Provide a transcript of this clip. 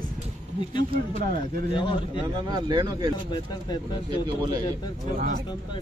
ना, ना, लेनो के 72, 73, 74, 75, 76।